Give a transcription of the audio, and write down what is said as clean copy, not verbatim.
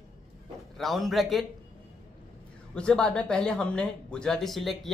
Round bracket, उसके बाद में पहले हमने गुजराती सिलेक्ट किया।